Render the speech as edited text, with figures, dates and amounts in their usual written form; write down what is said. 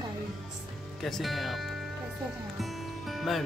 कैसे हैं आप? कैसे हैं आप? मैं।